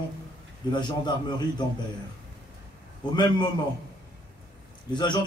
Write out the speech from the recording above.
De la gendarmerie d'Ambert. Au même moment, les agents